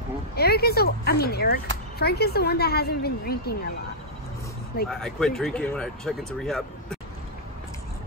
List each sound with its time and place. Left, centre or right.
0.4 s speech: left
4.8 s speech: centre